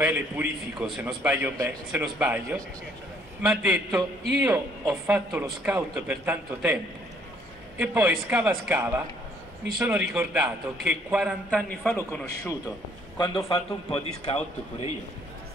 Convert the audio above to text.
Raffaele Purifico, se non sbaglio, mi ha detto: io ho fatto lo scout per tanto tempo e poi scava scava mi sono ricordato che 40 anni fa l'ho conosciuto quando ho fatto un po' di scout pure io.